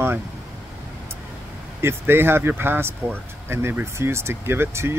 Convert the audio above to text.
If they have your passport and they refuse to give it to you,